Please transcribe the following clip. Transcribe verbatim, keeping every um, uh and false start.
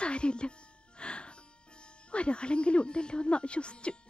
സാരമില്ല, ഒരാളെങ്കിലും ഉണ്ടല്ലോ എന്ന് ആശ്വസിച്ചു.